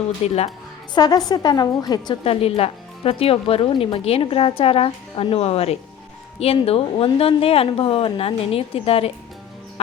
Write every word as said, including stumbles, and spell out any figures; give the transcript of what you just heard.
ಸದಸ್ಯತನವೂ ಹೆಚ್ಚುತ್ತಲಿಲ್ಲ. ಪ್ರತಿಯೊಬ್ಬರೂ ನಿಮಗೇನು ಗ್ರಹಚಾರ ಅನ್ನುವವರೇ ಎಂದು ಒಂದೊಂದೇ ಅನುಭವವನ್ನು ನೆನೆಯುತ್ತಿದ್ದಾರೆ.